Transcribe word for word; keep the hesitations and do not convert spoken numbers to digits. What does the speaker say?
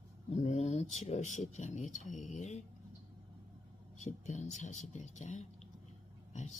오늘은 칠월 십삼 일 토요일 시편 사십일 장 말씀.